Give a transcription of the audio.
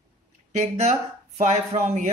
Take the 5 from here.